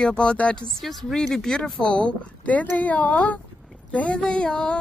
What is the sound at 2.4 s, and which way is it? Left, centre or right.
Speech, left.